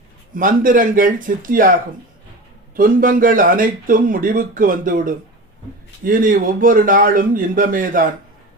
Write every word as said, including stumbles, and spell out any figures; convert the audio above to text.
மந்திரங்கள் சித்தியாகும். துன்பங்கள் அனைத்தும் முடிவுக்கு வந்துவிடும். இனி ஒவ்வொரு நாளும் இன்பமேதான்.